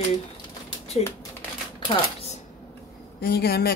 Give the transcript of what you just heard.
2 cups. Then you're going to